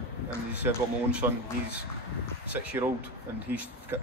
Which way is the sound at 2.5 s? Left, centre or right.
Centre.